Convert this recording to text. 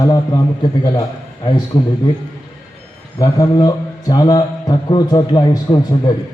చాలా ప్రాముఖ్యత గల హై స్కూల్ ఇది. గతంలో చాలా తక్కువ చోట్ల హై స్కూల్స్ ఉండేవి.